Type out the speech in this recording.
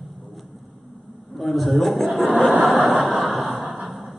Der er en, der sagde jo.